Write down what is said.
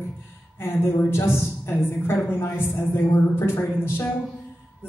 And they were just as incredibly nice as they were portrayed in the show.